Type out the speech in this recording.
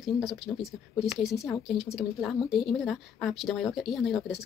Declínio da sua aptidão física. Por isso que é essencial que a gente consiga monitorar, manter e melhorar a aptidão aeróbica e anaeróbica dessas.